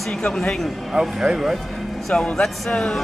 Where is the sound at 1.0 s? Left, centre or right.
Centre.